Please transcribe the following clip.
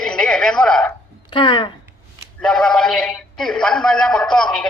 กินเด้แม่นบ่ล่ะ ค่ะ แล้วก็บัดนี้ที่ฝันมาแล้วบักต้องนี่ก็